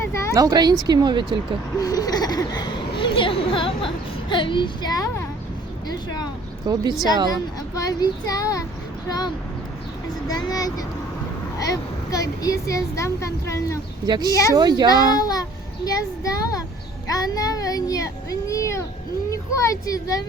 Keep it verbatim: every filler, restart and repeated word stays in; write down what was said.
На українській мові тільки. Мне мама обещала, что Пообіцяла. Задан- пообещала, что задонатит, э, как- если я сдам контрольную. Якщо я. Сдала, я сдала, а она мне не, не хочет.